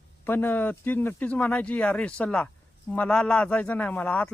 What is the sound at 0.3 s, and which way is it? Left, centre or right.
Speech, centre.